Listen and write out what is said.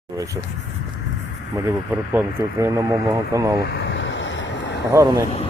Вечір. Ми любі передплатники україномовного каналу. Гарний.